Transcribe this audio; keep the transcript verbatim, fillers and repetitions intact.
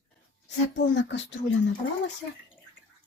Все, повна каструля набралася.